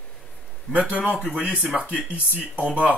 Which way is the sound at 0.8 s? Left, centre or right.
Right.